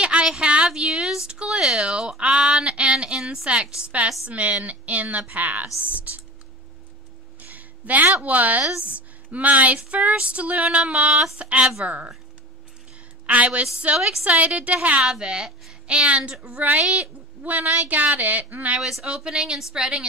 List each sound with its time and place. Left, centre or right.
0.0 s a sound: centre
3.7 s speech: right
5.8 s a sound: right
7.3 s a woman's voice: right
13.3 s speech: right
13.7 s speech: centre
14.2 s speech: right
15.0 s speech: centre
18.8 s speech: centre